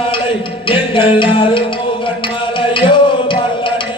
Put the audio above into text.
மலை எங்கள் ஆறுமுகன் மலையோ பழனி.